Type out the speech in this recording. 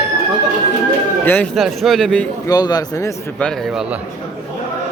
Gençler, şöyle bir yol verseniz süper, eyvallah.